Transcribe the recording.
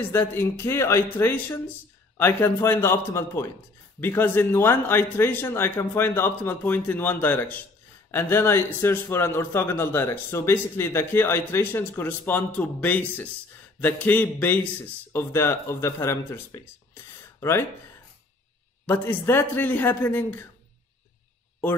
Is that in k iterations, I can find the optimal point, because in one iteration, I can find the optimal point in one direction. And then I search for an orthogonal direction. So basically, the k iterations correspond to basis, the k basis of the parameter space, right? But is that really happening? Or